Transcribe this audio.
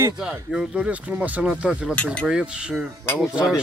Eu doresc numai sănătate la toți băieți și mulți ani.